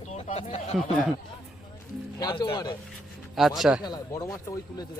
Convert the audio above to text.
আচ্ছা। বড় মাছটা ওই তুলেছে।